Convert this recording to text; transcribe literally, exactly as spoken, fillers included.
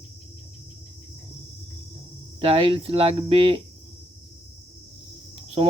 Tiles লাগবে।